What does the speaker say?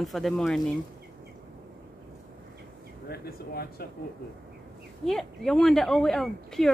For the morning. Right, this one chop out though. Yeah, you wonder how we have pure.